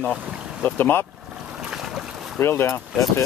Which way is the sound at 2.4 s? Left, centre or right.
Left.